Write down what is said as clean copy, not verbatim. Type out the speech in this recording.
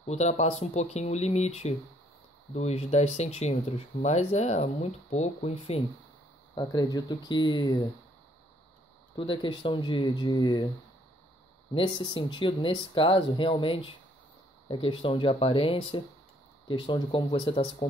Ultrapassa um pouquinho o limite dos 10 centímetros, mas é muito pouco, enfim. Acredito que tudo é questão de nesse sentido, nesse caso, realmente é questão de aparência, questão de como você está se